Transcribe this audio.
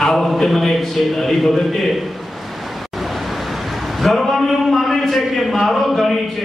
આ વખતે મને એક શેઠ હરિભગતે ઘરવાળું એવું માને છે કે મારો ધણી છે.